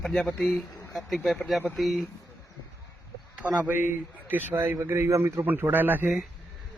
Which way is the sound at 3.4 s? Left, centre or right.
Centre.